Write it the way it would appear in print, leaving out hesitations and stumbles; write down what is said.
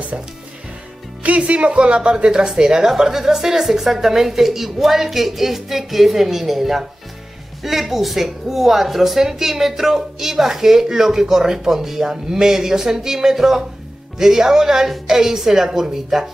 Hacer. ¿Qué hicimos con la parte trasera? La parte trasera es exactamente igual que este que es de mi nena. Le puse 4 centímetros y bajé lo que correspondía, medio centímetro de diagonal, e hice la curvita.